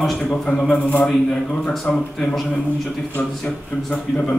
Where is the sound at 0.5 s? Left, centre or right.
Left.